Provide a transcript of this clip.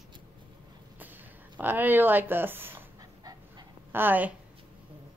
Why are you like this? Hi.